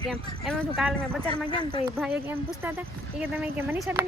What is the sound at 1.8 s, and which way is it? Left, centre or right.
Speech, centre.